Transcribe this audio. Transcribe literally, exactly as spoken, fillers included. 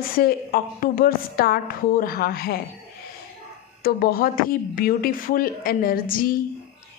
से अक्टूबर स्टार्ट हो रहा है, तो बहुत ही ब्यूटीफुल एनर्जी।